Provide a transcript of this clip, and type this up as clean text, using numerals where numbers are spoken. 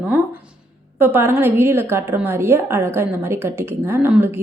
இப்போ பாருங்கள், நான் வீடியோவில் காட்டுற மாதிரியே அழகாக இந்த மாதிரி கட்டிக்குங்க. நம்மளுக்கு.